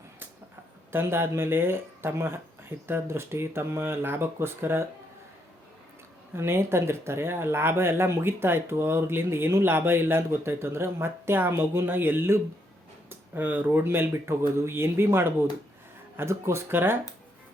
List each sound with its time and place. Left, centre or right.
0.9 s speech: right
6.3 s speech: right